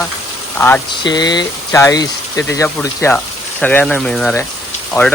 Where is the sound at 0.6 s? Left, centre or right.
Centre.